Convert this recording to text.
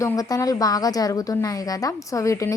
దొంగతనాలు బాగా జరుగుతున్నాయి కదా, సో వీటిని.